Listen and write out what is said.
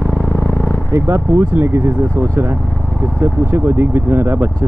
एक बार पूछ लें किसी से, सोच रहे हैं किससे पूछे, कोई दिख भी नहीं रहा है बच्चे।